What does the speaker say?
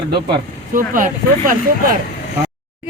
Duper. Super super super.